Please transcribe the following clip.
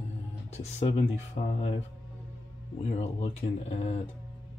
And to 75, we are looking at